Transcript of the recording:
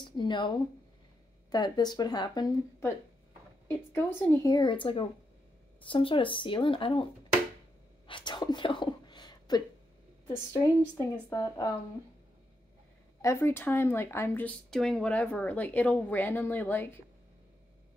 Know that this would happen, but it goes in here. It's like some sort of sealant. I don't know. But the strange thing is that every time like I'm just doing whatever, like it'll randomly like